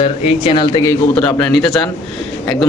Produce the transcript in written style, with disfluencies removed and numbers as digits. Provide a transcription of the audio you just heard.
এই চ্যানেল থেকে এই কবুতরটা আপনারা নিতে চান একদম।